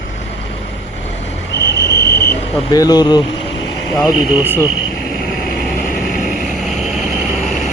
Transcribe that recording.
Belur ಯಾವುದಿದು bus?